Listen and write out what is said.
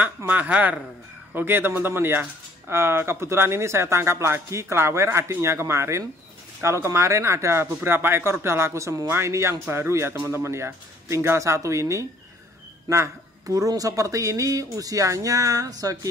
Mahar. Oke teman-teman ya, kebetulan ini saya tangkap lagi klawer adiknya kemarin. Kalau kemarin ada beberapa ekor udah laku semua, ini yang baru ya teman-teman ya. Tinggal satu ini. Nah, burung seperti ini usianya sekitar